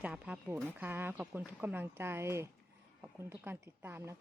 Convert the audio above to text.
จ๋าพาปลูกนะคะ ขอบคุณทุกกำลังใจ ขอบคุณทุกการติดตามนะคะ